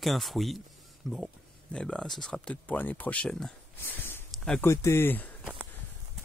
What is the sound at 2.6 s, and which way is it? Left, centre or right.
Speech, left.